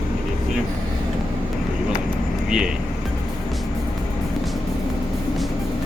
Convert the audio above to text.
이게 수정. 이거는 위에.